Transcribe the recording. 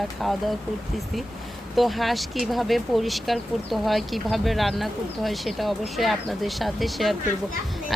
খাওয়া দাওয়া করতেছি। তো হাঁস কিভাবে পরিষ্কার করতে হয়, কিভাবে রান্না করতে হয় সেটা অবশ্যই আপনাদের সাথে শেয়ার করব।